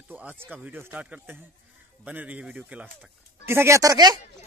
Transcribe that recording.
तो आज का वीडियो स्टार्ट करते हैं, बने रहिए वीडियो के लास्ट तक। किसा गया तरके?